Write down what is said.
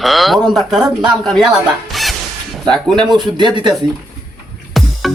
মরণ ডাক্তারের নাম কামি আলাদা। তা কোন আমি ওষুধ দিয়ে দিতেছি।